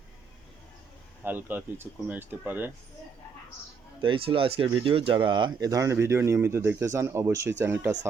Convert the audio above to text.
হালকা কিছু কমে আসতে পারে। তো এই ছিল আজকের ভিডিও। যারা এ ধরনের ভিডিও নিয়মিত দেখতে চান অবশ্যই চ্যানেলটা।